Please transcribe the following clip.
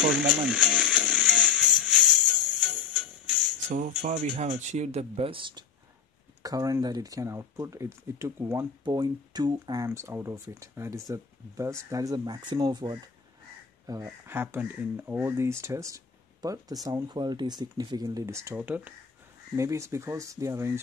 For the moment. So far we have achieved the best current that it can output. It took 1.2 amps out of it. That is the best, that is the maximum of what happened in all these tests. But the sound quality is significantly distorted. Maybe it's because the arrangement.